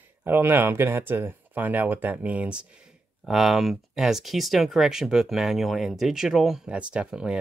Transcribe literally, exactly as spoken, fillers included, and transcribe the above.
I don't know. I'm gonna have to find out what that means. Um, it has keystone correction, both manual and digital. That's definitely